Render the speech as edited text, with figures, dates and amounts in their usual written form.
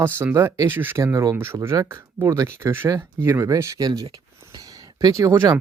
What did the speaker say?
Aslında eş üçgenler olmuş olacak. Buradaki köşe 25 gelecek. Peki hocam.